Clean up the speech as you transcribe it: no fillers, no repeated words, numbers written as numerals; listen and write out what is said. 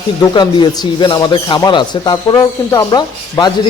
দোকান দিয়েছি, ইভেন আমাদের খামার আছে, তারপরেও কিন্তু আমরা বাজরি।